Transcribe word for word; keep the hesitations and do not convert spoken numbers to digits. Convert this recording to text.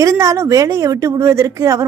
இருந்தாலும் வேலையை விட்டு விடுவதற்கு அவர்.